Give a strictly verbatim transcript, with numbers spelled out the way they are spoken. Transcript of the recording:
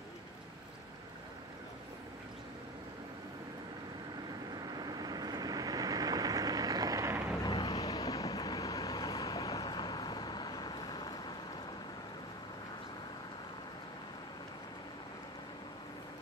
(no speech)